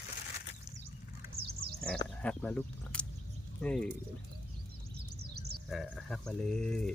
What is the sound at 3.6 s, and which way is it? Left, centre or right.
Speech, centre.